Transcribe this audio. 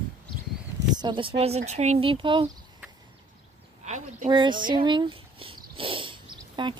So this was a train depot? I would think We're so, assuming. Back